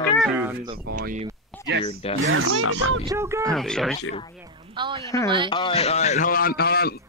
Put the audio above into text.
Turn the volume. Yes. Your desk. Yes. That might be the issue. Oh, you know what? All right, hold on, hold on.